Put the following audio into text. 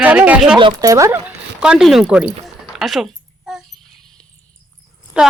চলো ব্লগটা এবার কন্টিনিউ করি। আসো। তো।